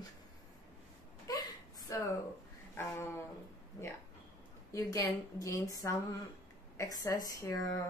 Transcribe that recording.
So yeah, you can gain some excess here.